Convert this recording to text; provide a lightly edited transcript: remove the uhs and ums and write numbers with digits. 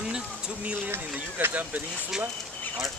2 million in the Yucatan Peninsula are